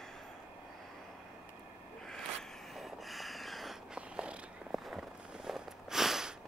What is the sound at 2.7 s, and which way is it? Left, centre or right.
Snort, centre.